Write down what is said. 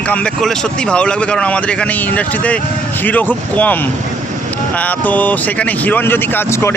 Comeback করলে সত্যিই ভালো লাগবে, কারণ আমাদের এখানে ইন্ডাস্ট্রিতে হিরো খুব কম। তো সেখানে হিরণ যদি কাজ করে।